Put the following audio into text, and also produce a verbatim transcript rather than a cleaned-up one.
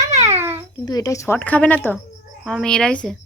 কিন্তু এটা শর্ট খাবে না তো? আমার মেয়েরা এসে।